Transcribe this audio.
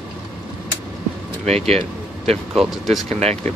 and make it difficult to disconnect it.